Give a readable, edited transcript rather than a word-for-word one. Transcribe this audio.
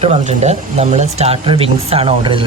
വന്നിട്ടുണ്ട്. നമ്മൾ starter wings ആണ് ഓർഡർ ചെയ്തത്.